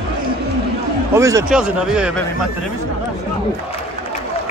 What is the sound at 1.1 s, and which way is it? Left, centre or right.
Speech, centre.